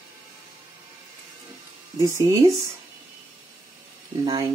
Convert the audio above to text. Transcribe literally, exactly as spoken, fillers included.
This is nine.